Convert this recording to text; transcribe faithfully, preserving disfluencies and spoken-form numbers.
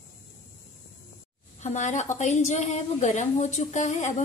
हमारा ऑयल जो है वो गर्म हो चुका है। अब।